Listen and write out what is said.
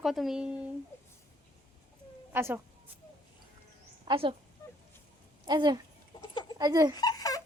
তুমি আসো আসো আসো আসো।